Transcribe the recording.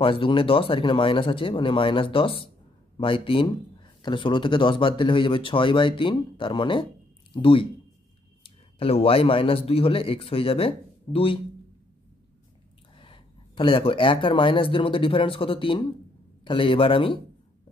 5 দুগুণে 10, আর এখানে মাইনাস আছে মানে -10 বাই 3। তাহলে 16 থেকে 10 বাদ দিলে হয়ে যাবে 6 বাই 3, তার মানে 2। তাহলে ওয়াই মাইনাস 2 হলে এক্স হয়ে যাবে 2। তাহলে দেখো 1 আর মাইনাস 2-এর মধ্যে ডিফারেন্স কত? 3। তাহলে এবার আমি